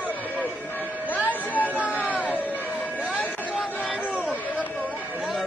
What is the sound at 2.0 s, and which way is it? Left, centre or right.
Music, left.